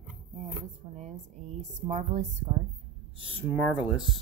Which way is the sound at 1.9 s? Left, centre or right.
Right.